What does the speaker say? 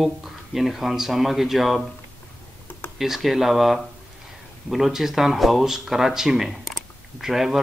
Cook यानी खानसामा की जॉब। इसके अलावा बलूचिस्तान हाउस कराची में ड्राइवर।